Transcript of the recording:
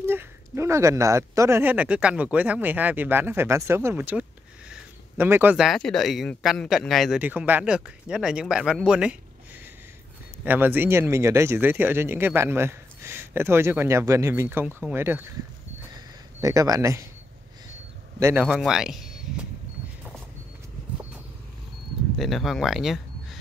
Nhá. Lúc nó gần nở, tốt hơn hết là cứ căn vào cuối tháng 12 vì bán nó phải bán sớm hơn một chút, nó mới có giá, chứ đợi căn cận ngày rồi thì không bán được, nhất là những bạn bán buôn ấy. Mà dĩ nhiên mình ở đây chỉ giới thiệu cho những cái bạn mà thế thôi, chứ còn nhà vườn thì mình không ấy được. Đây các bạn này, đây là hoa ngoại, đây là hoa ngoại nhé.